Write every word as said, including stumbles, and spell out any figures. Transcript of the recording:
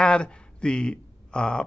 Add the uh,